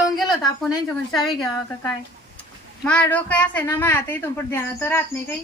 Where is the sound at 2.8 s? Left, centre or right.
Centre.